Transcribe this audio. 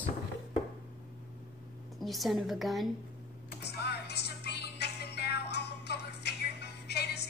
You son of a gun. Used to be nothing, now I'm a public figure. Haters.